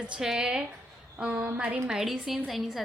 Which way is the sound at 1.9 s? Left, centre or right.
Centre.